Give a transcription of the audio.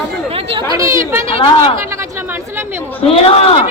ప్రతి ఒక్కటి ఇబ్బంది అవుతుంది. 7 గంటలకు వచ్చిన మనుషులం మేము.